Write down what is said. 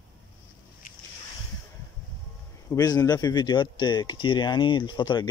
وبإذن الله في فيديوهات كتير يعني الفترة الجاية.